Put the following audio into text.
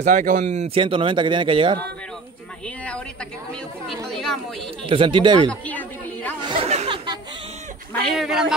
Sabe que son 190 que tiene que llegar. No, pero imagínese ahorita que he comido un poquito, digamos, y ¿Te sentís débil? Imagínese hubiera andado.